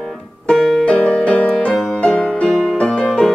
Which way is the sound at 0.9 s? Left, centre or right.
Left.